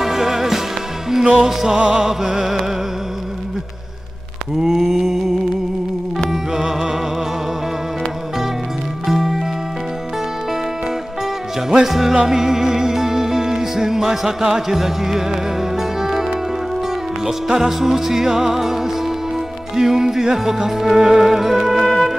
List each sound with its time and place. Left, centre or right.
0.0 s music: centre
4.6 s mantra: centre
6.3 s music: centre
9.0 s music: centre
11.7 s music: centre
21.7 s music: centre